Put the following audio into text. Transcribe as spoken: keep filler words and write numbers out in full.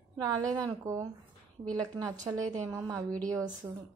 రాలేదనుకో వీళ్ళకి నచ్చలేదేమో మా వీడియోస్.